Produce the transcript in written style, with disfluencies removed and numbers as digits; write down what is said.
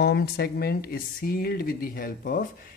Formed segment is sealed with the help of